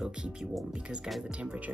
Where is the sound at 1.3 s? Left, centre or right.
Right.